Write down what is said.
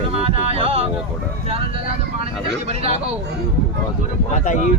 યુટ્યુબમાં જોવો પડે. યુટ્યુબમાં જોવો પડે.